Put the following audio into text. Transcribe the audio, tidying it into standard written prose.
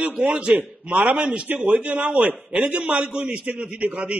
કોણ છે? મારામાં મિસ્ટેક હોય કે ના હોય, એને કેમ મારી કોઈ મિસ્ટેક નથી દેખાતી?